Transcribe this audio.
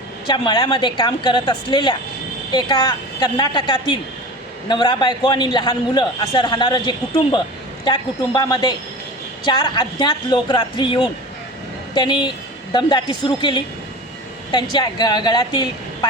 च्या मळ्यामध्ये काम करत असलेल्या एका कर्नाटकातील नवरा बायको आणि लहान मुलं असं राहणारं जे कुटुंब, त्या कुटुंबामध्ये चार अज्ञात लोक रात्री येऊन त्यांनी दमदाटी सुरू केली. त्यांच्या गळ्यातील.